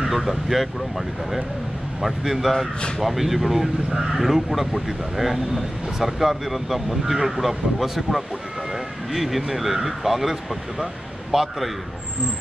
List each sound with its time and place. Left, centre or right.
0.1 s speech: centre